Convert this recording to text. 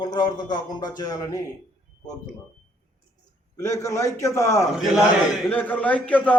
పునరావృతం కాకుండా చేయాలని కోరుతున్నాను. విలేకరుల ఐక్యత, విలేకరుల ఐక్యత.